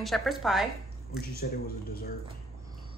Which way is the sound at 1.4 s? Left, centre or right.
Left.